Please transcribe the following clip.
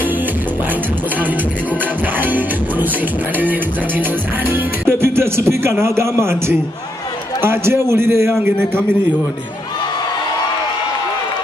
Deputy Speaker n'agamba nti ajewulire yange ne Chameleone.